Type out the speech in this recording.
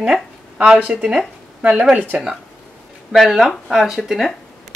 പിന്നെ ആവശ്യത്തിന് നല്ല വെളിച്ചെണ്ണ, വെള്ളം ആവശ്യത്തിന്.